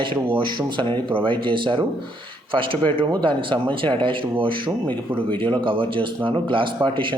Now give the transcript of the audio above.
Washrooms అనేది provide చేశారు. First bedroom, దానికి సంబంధించిన అటాచ్డ్ వాష్రూమ్ మీకు ఇప్పుడు వీడియోలో కవర్ చేస్తున్నాను. Glass partition.